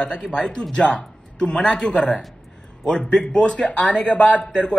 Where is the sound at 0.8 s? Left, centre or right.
Left.